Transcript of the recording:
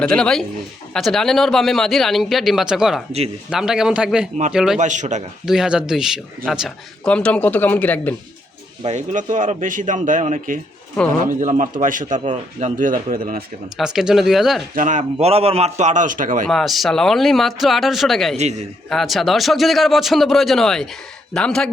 তাই না ভাই? আচ্ছা, ডানে নর বামে মাদি, রানিং পেয়ার, ডিম বাচ্চা করা। জি জি। দামটা কেমন থাকবে? জুয়েল ভাই? মাত্র 2200 টাকা। 2200। আচ্ছা, কম টম কত কেমন কি রাখবেন? ভাই, এগুলো তো আরো বেশি দাম দেয় অনেকে, আমি দিলাম মাত্র 2200, তারপর যান 2000 করে দিলাম আজকে। আজকের জন্য 2000? জানা বরাবর মাত্র 1800 টাকা ভাই। মাশাআল্লাহ, অনলি মাত্র 1800 টাকায়। জি জি। আচ্ছা দর্শক, যদি কারো পছন্দ প্রয়োজন হয়, দাম থাকবে।